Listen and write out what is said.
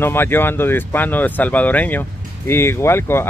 Nomás yo ando de hispano, de salvadoreño, y igual.